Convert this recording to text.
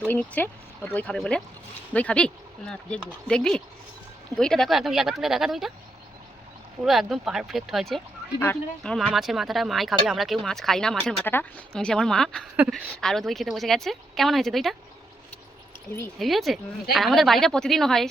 দই নিচ্ছে, ও দই খাবে বলে। দই খাবি? না, দেখবো। দেখবি? দইটা দেখো একদম, একবার তুলে দেখা দইটা, পুরো একদম পারফেক্ট হয়েছে। আর আমার মা মাছের মাথাটা মাই খাবে, আমরা কেউ মাছ খাই না। মাছের মাথাটা যে আমার মা, আর ও দই খেতে বসে গেছে। কেমন হয়েছে দইটা? হেভি। হেভি হয়েছে। আর আমাদের বাড়িটা প্রতিদিনও হয়।